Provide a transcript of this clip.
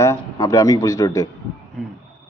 அப்படியே அமுக்கி பிடிச்சிட்டு விட்டு.